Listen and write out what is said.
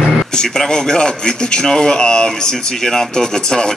Přípravou byla výtečnou a myslím si, že nám to docela hodně.